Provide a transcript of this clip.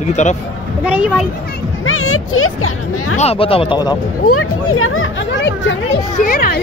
की तरफ। इधर आइए भाई, मैं एक चीज कह रहा था यार। हाँ बताओ बताओ बताओ। ऊँट की जगह अगर एक जंगली शेर आ।